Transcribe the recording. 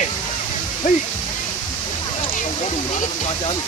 Không có đủ nó cho chân.